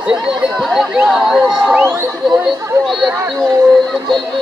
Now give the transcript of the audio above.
Et bien avec peut-être le numéro 23, il y a Théo Lecalvé.